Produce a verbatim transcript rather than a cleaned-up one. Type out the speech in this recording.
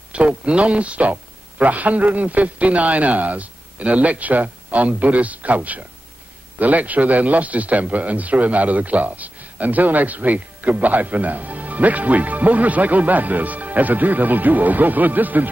Talked non-stop for a hundred and fifty-nine hours in a lecture on Buddhist culture. The lecturer then lost his temper and threw him out of the class. Until next week, goodbye for now. Next week, Motorcycle Madness, as a daredevil duo go for the distance.